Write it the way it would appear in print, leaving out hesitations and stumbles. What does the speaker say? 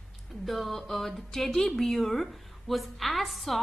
The teddy bear was as soft.